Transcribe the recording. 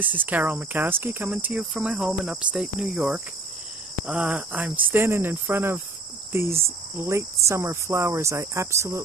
This is Carol Mackowski coming to you from my home in upstate New York. I'm standing in front of these late summer flowers I absolutely